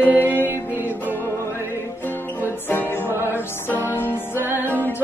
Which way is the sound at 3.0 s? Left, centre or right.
Right.